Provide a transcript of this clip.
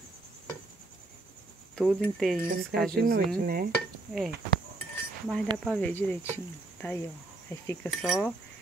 Tudo inteirinho, os cajuzinhos. De noite, né? É. Mas dá pra ver direitinho. Tá aí, ó. Aí fica só.